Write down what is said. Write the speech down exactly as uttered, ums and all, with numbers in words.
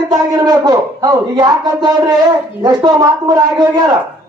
ಇದ್ದಾಗಿರ್ಬೇಕು. ಹೌದು. ಈಗ ಯಾಕಂತ ಹೇಳ್ರಿ, ಎಷ್ಟೋ ಮಹಾತ್ಮರು ಆಗಿ ಹೋಗ್ಯಾರ.